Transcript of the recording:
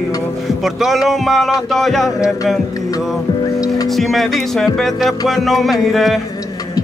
Por todo lo malo estoy arrepentido. Si me dices vete, pues no me iré.